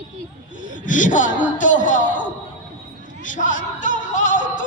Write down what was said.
শান্ত হও, শান্ত হও।